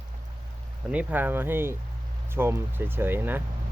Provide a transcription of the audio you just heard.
วันนี้พามาให้ชมเฉยๆนะ